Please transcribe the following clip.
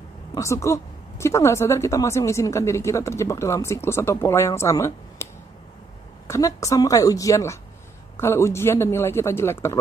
Maksudku, kita nggak sadar kita masih mengizinkan diri kita terjebak dalam siklus atau pola yang sama. Karena sama kayak ujian lah. Kalau ujian dan nilai kita jelek terus,